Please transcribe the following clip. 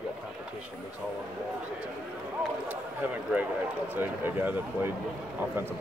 Got competition. It makes all of them better, so it's a good thing. Having Greg Atkins, a guy that played offensive